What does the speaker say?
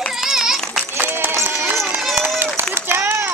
Good job.